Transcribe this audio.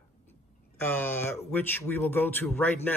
which we will go to right now.